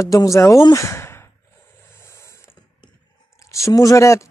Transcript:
Do muzeum. Czy może.